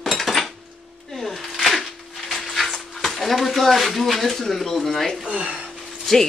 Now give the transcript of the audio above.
Yeah. I never thought I'd be doing this in the middle of the night. Gee.